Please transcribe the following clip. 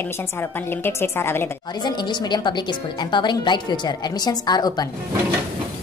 Admissions are open. Limited seats are available. Horizon English Medium Public School, empowering bright future. Admissions are open.